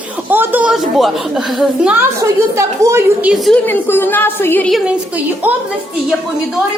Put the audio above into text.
Отож бо, з нашою такою ізюмінкою нашої Рівненської області є помідори.